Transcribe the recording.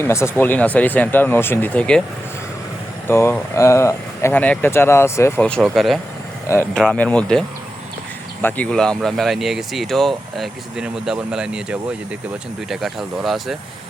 Messrs পল্লী nursery centre Narsingdi থেকে। তো এখানে একটা চারা আছে ফল সহকারে ড্রামের মধ্যে, বাকিগুলো আমরা মেলায় নিয়ে গেছি। এটাও কিছুদিনের মধ্যে আবার মেলায় নিয়ে যাব। এই যে দেখতে পাচ্ছেন দুইটা কাঁঠাল ধরা আছে।